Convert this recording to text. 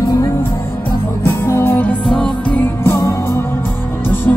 כך או כך עליי בסוף ליפול.